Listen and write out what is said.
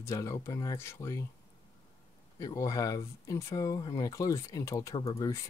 That open actually. It will have info. I'm going to close Intel Turbo Boost.